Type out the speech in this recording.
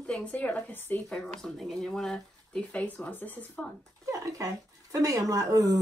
Thing, so you're at like a sleepover or something and you want to do face masks, this is fun. Yeah, okay. For me, I'm like, oh.